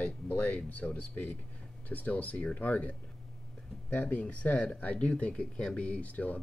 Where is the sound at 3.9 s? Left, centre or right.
Left.